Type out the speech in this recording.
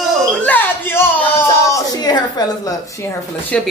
Love you all. She and her feelings, look. She and her feelings. She'll be.